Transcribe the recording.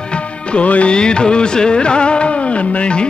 कोई दूसरा नहीं।